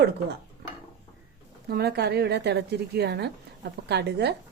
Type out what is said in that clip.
കൊടുക്കുക. നമ്മളെ കറി ഇവിടെ തിളച്ചിരിക്കുകയാണ്. അപ്പോൾ കടുക്,